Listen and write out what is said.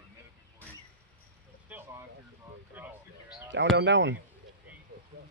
Down, down, down.